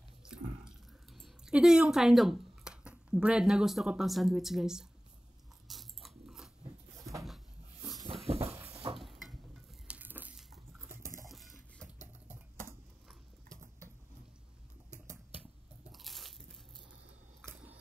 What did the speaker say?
Ito yung kind of bread na gusto ko pang sandwich, guys.